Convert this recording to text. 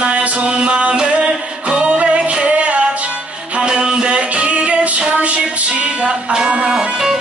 나의 속마음을 고백해야지 하는데 이게 참 쉽지가 않아.